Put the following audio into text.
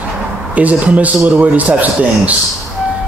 Is it permissible to wear these types of things?